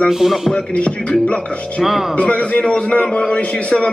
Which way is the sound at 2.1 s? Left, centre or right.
Left.